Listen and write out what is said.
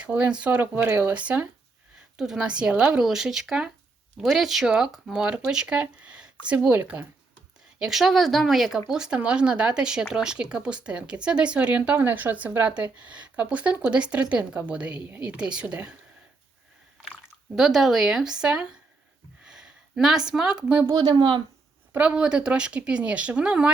Хвилин 40 варилося. Тут у нас є лаврушечка, бурячок, морквочка, цибулька. Якщо у вас вдома є капуста, можна дати ще трошки капустинки. Це десь орієнтовно, якщо це брати капустинку, десь третинка буде її йти сюди. Додали все. На смак ми будемо пробувати трошки пізніше. Воно має